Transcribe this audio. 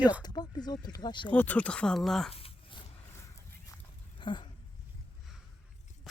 Yok. Yaptık bak, biz oturduk aşağı. Oturduk vallahi.